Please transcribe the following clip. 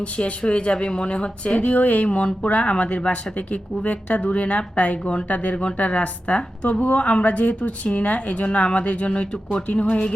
শেষ হয়ে যাবে মনে হচ্ছে। যদিও এই মনপুরা আমাদের বাসা থেকে খুব একটা দূরে না, প্রায় ঘন্টা দেড় ঘন্টার রাস্তা। তবুও আমরা যেহেতু চিনি না, এজন্য আমাদের জন্য একটু কঠিন হয়ে।